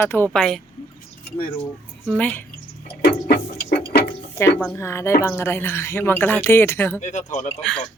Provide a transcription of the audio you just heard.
เราโทรไป ไม่รู้ ไหม จากบังหาได้บังอะไรเลยบังกลาเทศ นี่ถ้าถอดแล้วต้องถอด